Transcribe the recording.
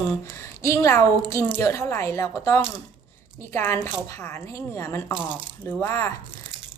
ยิ่งเรากินเยอะเท่าไหร่เราก็ต้อง มีการเผาผลาญให้เหงื่อมันออก หรือว่า